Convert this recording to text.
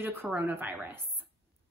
To coronavirus.